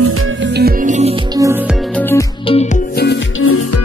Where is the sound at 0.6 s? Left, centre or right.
Right.